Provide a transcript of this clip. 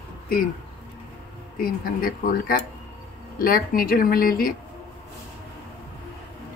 3, 3 फंदे खोलकर left needle में ले लिए।